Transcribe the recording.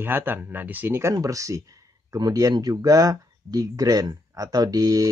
Kelihatan. Nah, di sini kan bersih. Kemudian juga di grain atau di